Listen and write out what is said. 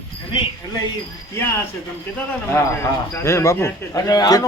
નહીં, એટલે ઈ ત્યાં હશે, તમે કહેતા હતા ને હા. હે બાપુ. અને આનો.